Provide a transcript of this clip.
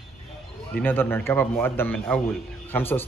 دي نقدر نركبها بمقدم من أول.